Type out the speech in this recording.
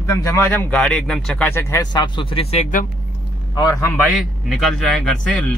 एकदम झमाझम, गाड़ी एकदम चकाचक है, साफ सुथरी से एकदम। और हम भाई निकल जाए घर से।